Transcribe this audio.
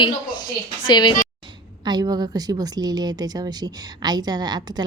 सेवे. आई बघा कशी बसलेली आहे त्याच्यापाशी. आई त्याला आता त्याला.